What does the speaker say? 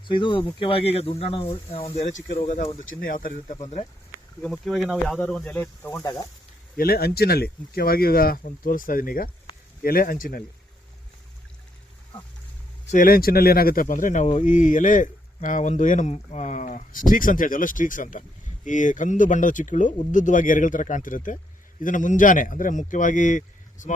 So ಇದು ಮುಖ್ಯವಾಗಿ ಈಗ ದುಂಡಾಣು ಒಂದು ಎಲೆ ಚುಕ್ಕೆ ರೋಗದ ಒಂದು ಚಿಹ್ನೆ ಯಾವ ಥರ ಇರುತ್ತಪ್ಪ ಅಂದರೆ, ಈಗ ಮುಖ್ಯವಾಗಿ ನಾವು ಯಾವ್ದಾದ್ರು ಒಂದು ಎಲೆ ತಗೊಂಡಾಗ ಎಲೆ ಅಂಚಿನಲ್ಲಿ ಮುಖ್ಯವಾಗಿ ಈಗ ಒಂದು ತೋರಿಸ್ತಾ ಇದ್ದೀನಿ. ಈಗ ಎಲೆ ಅಂಚಿನಲ್ಲಿ, ಸೊ ಎಲೆ ಅಂಚಿನಲ್ಲಿ ಏನಾಗುತ್ತಪ್ಪ ಅಂದರೆ, ನಾವು ಈ ಎಲೆ ಒಂದು ಏನು ಸ್ಟ್ರೀಕ್ಸ್ ಅಂತ ಹೇಳ್ತೀವಲ್ಲ, ಸ್ಟ್ರೀಕ್ಸ್ ಅಂತ, ಈ ಕಂದು ಬಣ್ಣದ ಚುಕ್ಕಿಗಳು ಉದ್ದುದ್ದವಾಗಿ ಎರೆಗಳ ಥರ ಕಾಣ್ತಿರುತ್ತೆ. ಇದನ್ನು ಮುಂಜಾನೆ ಅಂದರೆ ಮುಖ್ಯವಾಗಿ ಸುಮಾರು.